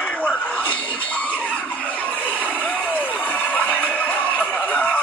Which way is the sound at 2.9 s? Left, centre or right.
Left.